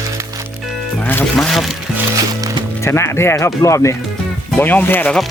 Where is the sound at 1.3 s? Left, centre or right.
Centre.